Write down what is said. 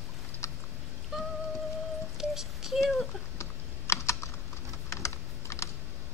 Oh, they're so cute.